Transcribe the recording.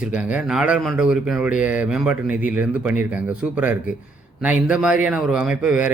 வச்சுருக்காங்க. நாடாளுமன்ற உறுப்பினருடைய மேம்பாட்டு நிதியிலிருந்து பண்ணியிருக்காங்க. சூப்பராக இருக்குது. நான் இந்த மாதிரியான ஒரு அமைப்பை வேறு.